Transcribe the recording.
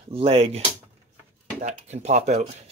leg that can pop out.